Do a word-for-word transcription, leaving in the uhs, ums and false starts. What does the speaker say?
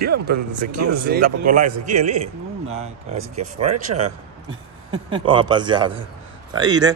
Isso aqui, um jeito, não dá pra colar isso aqui ali? Não dá, cara. Ah, isso aqui é forte, ó. Bom, rapaziada, tá aí, né?